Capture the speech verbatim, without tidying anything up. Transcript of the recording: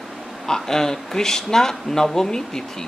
Krishna নবমী তিথি।